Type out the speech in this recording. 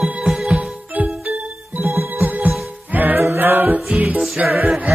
Hello, teacher.